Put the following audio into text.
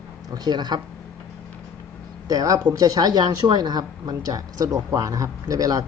โอเคนะครับ แต่ว่าผมจะใช้ยางช่วยนะครับ มันจะสะดวกกว่านะครับ ในเวลา